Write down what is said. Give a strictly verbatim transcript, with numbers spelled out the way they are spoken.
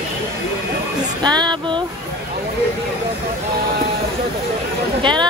Stand up, boo. Get up.